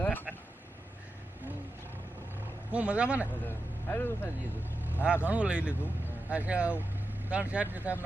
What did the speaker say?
હું મજામાં ને? સારું ઉતારી દીધું. હા, ઘણું લઈ લીધું. આ છે 3-4 દિવસ.